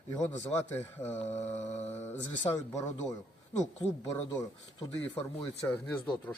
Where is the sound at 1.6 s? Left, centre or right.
Left.